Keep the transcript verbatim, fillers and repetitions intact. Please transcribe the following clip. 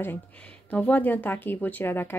Gente? Então, eu vou adiantar aqui e vou tirar da caixa.